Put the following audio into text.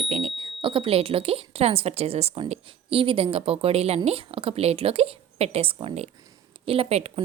అయిపోయినాయి. ఒక ప్లేట్లోకి ట్రాన్స్ఫర్ చేసేసుకోండి. ఈ విధంగా పకోడీలన్నీ ఒక ప్లేట్లోకి పెట్టేసుకోండి. ఇలా పెట్టుకున్న.